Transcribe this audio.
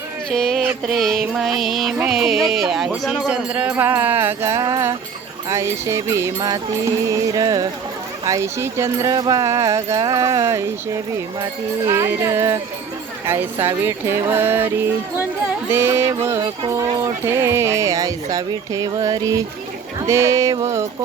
क्षेत्रे महिमे ऐशी चंद्रभागा ऐशे भीमा तीर, ऐशी चंद्रभागा ऐशे भीमा तीर. ऐसा विठेवरी देव कोठे, ऐसा विठेवरी देव.